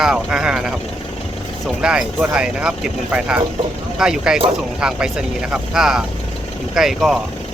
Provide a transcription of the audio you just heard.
955 นะครับผม ส่งได้ทั่วไทยนะครับ เก็บเงินปลายทาง ถ้าอยู่ไกลก็ส่งทางไปรษณีย์นะครับ ถ้าอยู่ใกล้ก็